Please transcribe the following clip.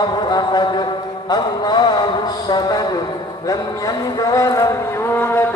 أحد الله الصمد لم يلد ولم يولد.